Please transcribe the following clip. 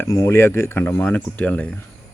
മോളിയാക്ക് കണ്ടമാനം കുട്ടികളുണ്ടായിരുന്നു.